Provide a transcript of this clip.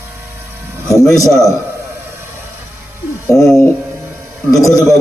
હંમેશા હું દુઃખદ.